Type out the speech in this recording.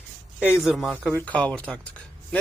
Acer marka bir cover taktık.